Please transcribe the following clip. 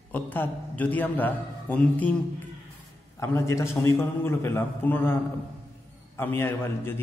অর্থাৎ যদি আমরা অন্তিম আমরা যেটা সমীকরণগুলো পেলাম, পুনরায় আমি একবার যদি।